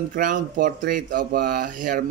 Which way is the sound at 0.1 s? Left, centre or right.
Right.